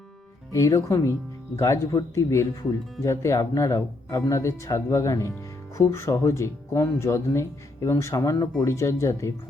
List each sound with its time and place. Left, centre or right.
0.5 s speech: left